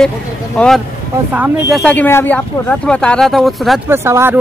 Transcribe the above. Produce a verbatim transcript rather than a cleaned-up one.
और और सामने जैसा कि मैं अभी आपको रथ बता रहा था, उस रथ पर सवार।